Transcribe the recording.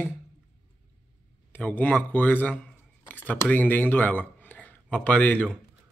Tem alguma coisa que está prendendo ela. O aparelho.